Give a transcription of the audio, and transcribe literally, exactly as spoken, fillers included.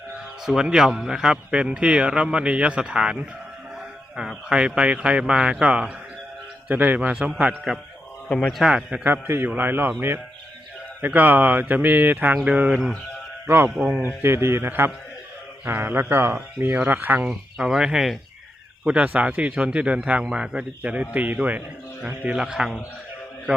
สวนหย่อมนะครับ เป็นที่รมณียสถาน อ่าใครไปใครมาก็ จะได้มาสัมผัสกับธรรมชาตินะครับที่อยู่รายรอบนี้ แล้วก็จะมีทางเดิน รอบองค์เจดีย์นะครับ อ่าแล้วก็มีระฆังเอาไว้ให้ พุทธศาสนิกชนที่เดินทางมาก็จะได้ตีด้วยนะตีระฆัง ก็